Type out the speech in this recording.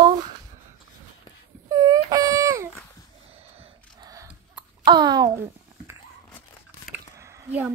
Oh. Yum.